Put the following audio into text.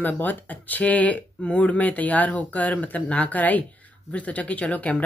मैं बहुत अच्छे मूड में तैयार होकर मतलब नहा कर आई, फिर सोचा कि चलो कैमरा।